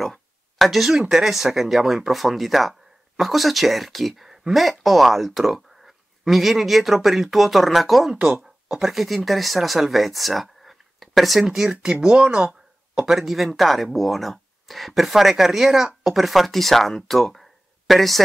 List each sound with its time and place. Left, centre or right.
0.0 s speech: centre
8.1 s speech: centre
8.6 s speech: centre